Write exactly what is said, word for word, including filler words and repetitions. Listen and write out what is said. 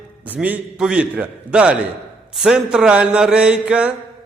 Змій повітря. Далі. Центральна рейка.